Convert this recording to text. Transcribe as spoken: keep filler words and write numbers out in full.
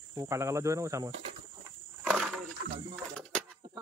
वो काला काला जो है ना, वो शानू है।